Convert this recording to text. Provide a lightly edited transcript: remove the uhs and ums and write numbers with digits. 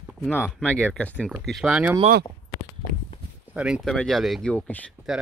Na, megérkeztünk a kislányommal. Szerintem egy elég jó kis terep.